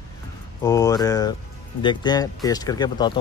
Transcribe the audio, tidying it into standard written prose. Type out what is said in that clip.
और देखते हैं, टेस्ट करके बताता हूँ।